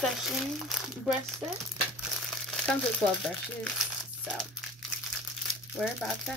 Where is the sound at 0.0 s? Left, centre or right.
Centre.